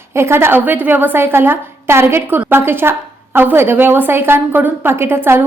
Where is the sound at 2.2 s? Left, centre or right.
Right.